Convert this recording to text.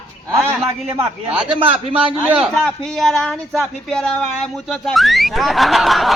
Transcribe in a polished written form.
માફી માગી લે, માફી. હા, તે માફી માંગી લ્યો. આની સાફી યાર, આની સાફી પહેરાવા આયા, હું તો સાફી.